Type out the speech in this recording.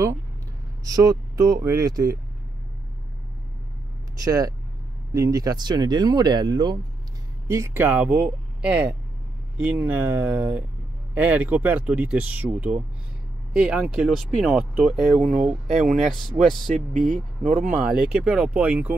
Sotto vedete c'è l'indicazione del modello. Il cavo è ricoperto di tessuto e anche lo spinotto è un USB normale che però poi in